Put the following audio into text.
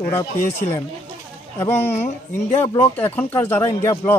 ওরা পেয়েছিলেন। এবং ইন্ডিয়া ব্লক, এখনকার যারা ইন্ডিয়া ব্লক।